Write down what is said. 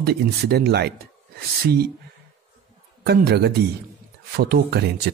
The incident light ꯁꯤ ꯀꯟꯗ꯭ꯔꯒꯗꯤ ꯐꯣꯇꯣ ꯀꯔꯦꯟꯁꯦ.